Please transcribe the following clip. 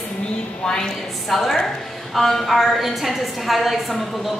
Mead Wine and Cellar. Our intent is to highlight some of the local